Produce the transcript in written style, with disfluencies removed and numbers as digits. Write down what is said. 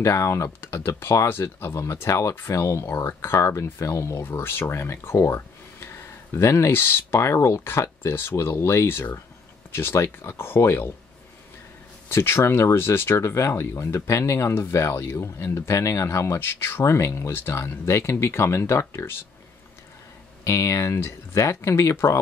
Down a deposit of a metallic film or a carbon film over a ceramic core. Then they spiral cut this with a laser, just like a coil, to trim the resistor to value. And depending on the value and depending on how much trimming was done, they can become inductors. And that can be a problem.